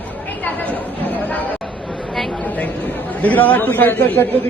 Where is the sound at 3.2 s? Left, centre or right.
Left.